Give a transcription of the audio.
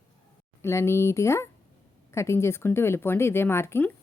ఇలా నీట్గా కటింగ్ చేసుకుంటూ వెళ్ళిపోండి. ఇదే మార్కింగ్.